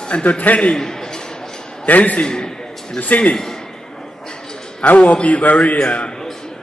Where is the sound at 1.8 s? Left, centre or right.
Left.